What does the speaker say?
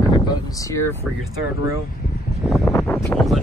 Have your buttons here for your third row.